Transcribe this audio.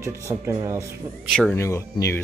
Did something else. Sure, new news.